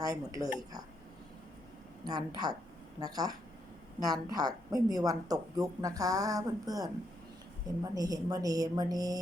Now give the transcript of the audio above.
ได้หมดเลยค่ะ งานถักนะคะ งานถักไม่มีวันตกยุคนะคะเพื่อนๆ เห็นบ่นี่เห็นบ่นี่เห็นบ่นี่